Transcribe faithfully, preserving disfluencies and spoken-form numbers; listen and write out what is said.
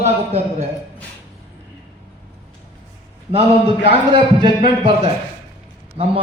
ಏನಾಗುತ್ತೆ ಅಂದರೆ, ನಾನೊಂದು gang rape judgment ಬರ್ದೆ ನಮ್ಮ.